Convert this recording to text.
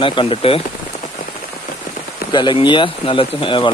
കണ്ടിട്ട് കലങ്ങിയ നല്ല.